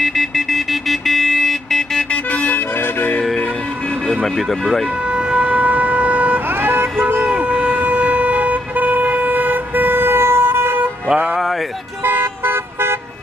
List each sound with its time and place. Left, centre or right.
0.0 s vehicle: centre
2.4 s music: left
4.1 s speech: centre
5.1 s shofar: right
6.6 s vehicle: right
7.2 s vehicle: right
12.0 s vehicle: right